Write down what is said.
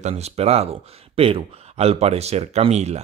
Tan esperado, pero al parecer Camila.